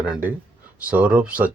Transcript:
అండి. సౌరభ్.